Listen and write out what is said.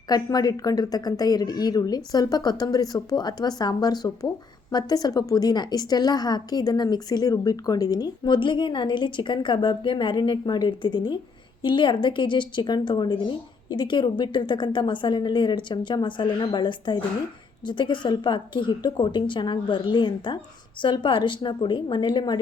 Cut ಮಾಡಿ ಇಟ್ಕೊಂಡಿರ್ತಕ್ಕಂಥ 2 ಈರುಳ್ಳಿ, ಸ್ವಲ್ಪ ಕೊತ್ತಂಬರಿ ಸೊಪ್ಪು ಅಥವಾ ಸಾಂಬಾರು ಸೊಪ್ಪು ಮತ್ತು ಸ್ವಲ್ಪ ಪುದೀನ ಇಷ್ಟೆಲ್ಲ ಹಾಕಿ ಇದನ್ನು ಮಿಕ್ಸಿಲಿ ರುಬ್ಬಿಟ್ಕೊಂಡಿದ್ದೀನಿ. ಮೊದಲಿಗೆ ನಾನಿಲ್ಲಿ ಚಿಕನ್ ಕಬಾಬ್ಗೆ ಮ್ಯಾರಿನೇಟ್ ಮಾಡಿ ಇಡ್ತಿದ್ದೀನಿ. ಇಲ್ಲಿ ಅರ್ಧ ಕೆಜಿಯಷ್ಟು ಚಿಕನ್ ತೊಗೊಂಡಿದ್ದೀನಿ. ಇದಕ್ಕೆ ರುಬ್ಬಿಟ್ಟಿರ್ತಕ್ಕಂಥ ಮಸಾಲೆನಲ್ಲಿ 2 ಚಮಚ ಮಸಾಲೆನ ಬಳಸ್ತಾ ಇದ್ದೀನಿ. ಜೊತೆಗೆ ಸ್ವಲ್ಪ ಅಕ್ಕಿ ಹಿಟ್ಟು ಕೋಟಿಂಗ್ ಚೆನ್ನಾಗಿ ಬರಲಿ ಅಂತ, ಸ್ವಲ್ಪ ಅರಿಶಿನ ಪುಡಿ, ಮನೆಯಲ್ಲೇ ಮಾಡಿ.